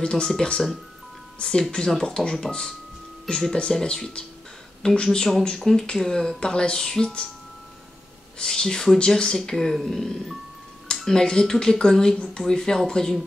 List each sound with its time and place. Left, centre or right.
0.0 s speech: centre
8.4 s speech: centre